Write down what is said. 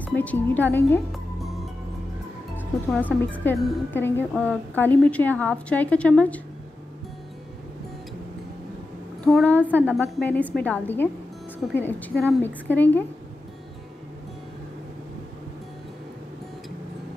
इसमें चीनी डालेंगे, इसको थोड़ा सा मिक्स करेंगे। और काली मिर्चें हाफ चाय का चम्मच, थोड़ा सा नमक मैंने इसमें डाल दिया। इसको फिर अच्छी तरह मिक्स करेंगे।